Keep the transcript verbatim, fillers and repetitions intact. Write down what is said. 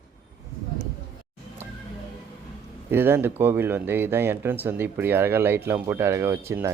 இதுதான் இந்த கோவில் வந்து. இதுதான் என்ட்ரன்ஸ் வந்து இப்படி அழகாக லைட்லாம் போட்டு அழகாக வச்சுருந்தாங்க.